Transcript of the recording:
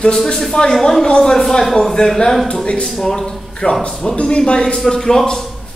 To specify 1 over 5 of their land to export crops. What do you mean by export crops?